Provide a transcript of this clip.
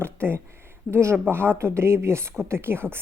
Дуже багато дріб'язку таких.